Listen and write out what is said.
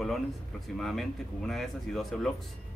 Colones aproximadamente, con una de esas y 12 blocks.